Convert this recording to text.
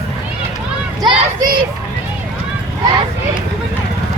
Justice! Justice!